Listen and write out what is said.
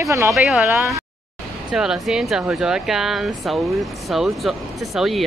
呢份攞俾佢啦。即係我頭先就去咗一間手作，即係首爾。